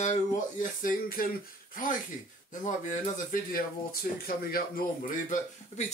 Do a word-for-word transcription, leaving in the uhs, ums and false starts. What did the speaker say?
Know what you think, and crikey, there might be another video or two coming up normally, but it'll be